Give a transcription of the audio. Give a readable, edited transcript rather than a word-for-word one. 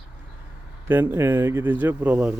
Ben gidince buralarda.